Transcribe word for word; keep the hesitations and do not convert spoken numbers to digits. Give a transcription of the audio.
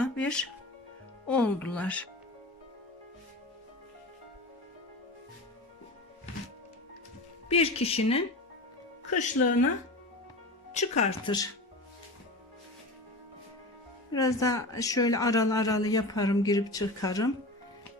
Bir oldular. Bir kişinin kışlığını çıkartır. Biraz daha şöyle aralı aralı yaparım, girip çıkarım.